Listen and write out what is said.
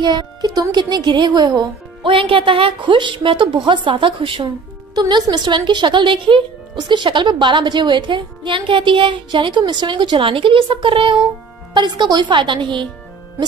है कि तुम कितने गिरे हुए हो। ओयांग कहता है, खुश? मैं तो बहुत ज्यादा खुश हूँ। तुमने उस मिस्टर वैन की शक्ल देखी? उसकी शक्ल पे 12 बजे हुए थे। लियान कहती है, यानी तुम मिस्टर वैन को जलाने के लिए सब कर रहे हो, पर इसका कोई फायदा नहीं।